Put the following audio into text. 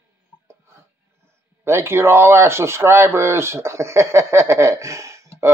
Thank you to all our subscribers.